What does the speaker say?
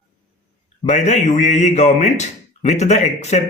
by the UAE government with the